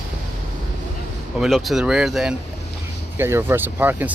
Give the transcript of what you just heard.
When we look to the rear then, you got your reverse and parking.